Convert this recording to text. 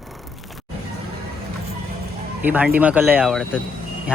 ही भांडी माका लय आवडतात.